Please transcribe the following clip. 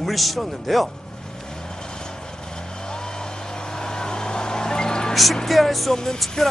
몸을 실었는데요. 쉽게 할 수 없는 특별한.